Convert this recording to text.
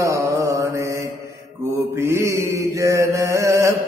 ഗോപീജന.